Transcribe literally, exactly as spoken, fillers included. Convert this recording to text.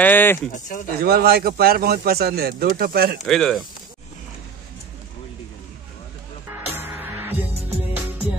उज्जवल भाई को पैर बहुत पसंद है, दो ठो पैर। वही तो।